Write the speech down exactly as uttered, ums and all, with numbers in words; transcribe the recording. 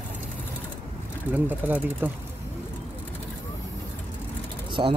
Ganda pala dito. Sa ano?